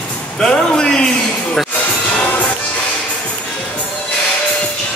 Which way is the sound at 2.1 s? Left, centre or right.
Left.